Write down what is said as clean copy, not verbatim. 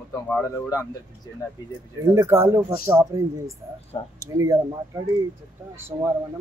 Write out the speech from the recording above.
మొత్తం వాడలో కూడా అందరికి జెండా, బీజేపీ జెండా. రెండు కాళ్ళు ఫస్ట్ ఆపరేషన్ చేయిస్తా. నేను ఇలా మాట్లాడి చెప్తా, సోమవారం అన్న.